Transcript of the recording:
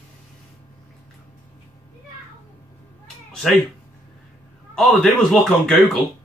See, all I did was look on Google.